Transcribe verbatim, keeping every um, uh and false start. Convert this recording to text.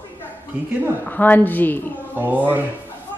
ठीक है ना? हाँ जी। और।